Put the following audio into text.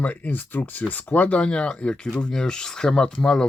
Instrukcję składania, jak i również schemat malowania.